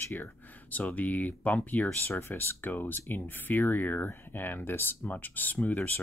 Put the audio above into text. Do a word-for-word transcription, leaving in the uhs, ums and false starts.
Here. So the bumpier surface goes inferior and this much smoother surface.